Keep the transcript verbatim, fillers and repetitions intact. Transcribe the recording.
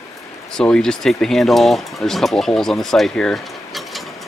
So you just take the handle, there's a couple of holes on the side here.